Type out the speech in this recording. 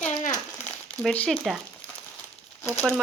ಬೆಡ್ಶೀಟಾ open.